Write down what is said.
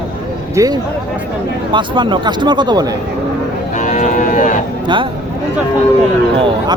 জি, 55। Customer কত বলে? হ্যাঁ, ও।